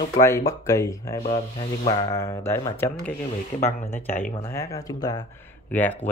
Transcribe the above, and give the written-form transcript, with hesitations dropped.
Nút play bất kỳ hai bên, nhưng mà để mà tránh cái việc cái băng này nó chạy mà nó hát á, chúng ta gạt.